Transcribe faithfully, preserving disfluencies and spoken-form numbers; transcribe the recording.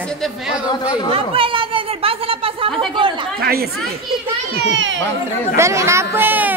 Ah, pues la del vaso la pasamos por la. Cállese. Termina pues.